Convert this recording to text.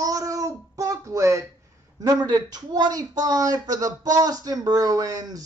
Auto booklet, number to 25 for the Boston Bruins,